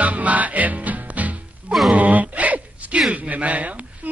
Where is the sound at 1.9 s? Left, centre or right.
Right.